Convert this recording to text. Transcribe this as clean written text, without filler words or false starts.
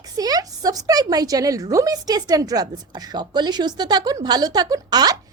Share, subscribe my channel Rumi's Taste and Travels. আর সকলে সুস্থ থাকুন, ভালো থাকুন আর